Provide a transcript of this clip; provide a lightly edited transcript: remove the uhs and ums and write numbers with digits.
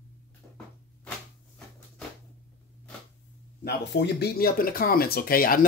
Now, before you beat me up in the comments, okay, I